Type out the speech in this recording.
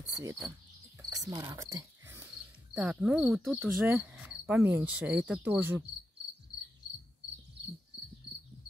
Цвета, как смарагды. Так, ну вот тут уже поменьше. Это тоже.